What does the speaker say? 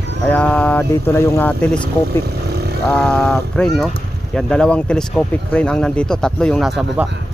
Kaya dito na yung telescopic crane, no? Yan, dalawang telescopic crane ang nandito, tatlo yung nasa baba.